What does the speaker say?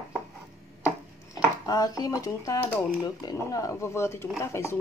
Khi mà chúng ta đổ nước đến vừa vừa thì chúng ta phải dùng.